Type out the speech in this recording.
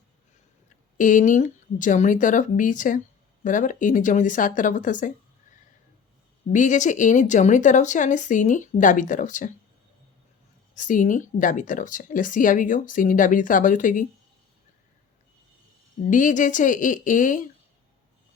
એની જમણી તરફ બી છે, બરાબર? એની જમણી દિશા આ તરફ થશે. બી જે છે એની જમણી તરફ છે અને સીની ડાબી તરફ છે. સીની ડાબી તરફ છે, એટલે સી આવી ગયો. સીની ડાબી દિશા આ બાજુ થઈ ગઈ. ડી જે છે એ એ.